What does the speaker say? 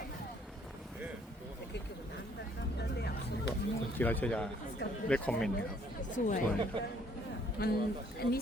นี่ก็คุณจิรัชยา recommend ครับ สวย สวยครับ มันอันนี้。